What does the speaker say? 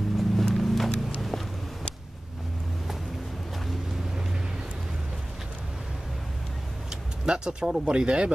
That's a throttle body there, but